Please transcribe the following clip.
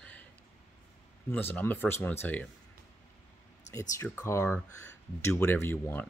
Listen, I'm the first one to tell you, it's your car, do whatever you want.